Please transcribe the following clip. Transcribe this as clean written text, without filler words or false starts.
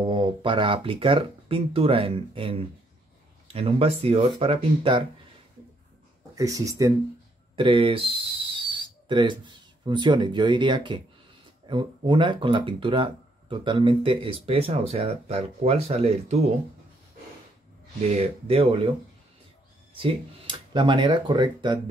Para aplicar pintura en un bastidor para pintar, existen tres funciones. Yo diría que una con la pintura totalmente espesa, o sea, tal cual sale del tubo de óleo, ¿sí? La manera correcta.